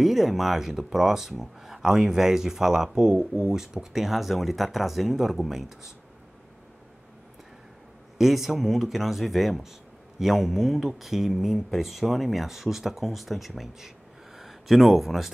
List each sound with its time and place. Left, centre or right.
0.0 s speech: centre
8.2 s speech: centre